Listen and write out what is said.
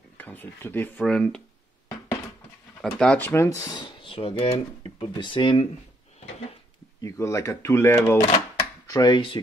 It comes with two different attachments. So again, you put this in, you got like a two-level tray, so you